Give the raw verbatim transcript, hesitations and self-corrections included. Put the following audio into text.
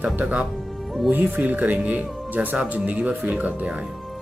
तब तक आप वही फील करेंगे जैसा आप ज़िंदगी भर फील करते आए हैं।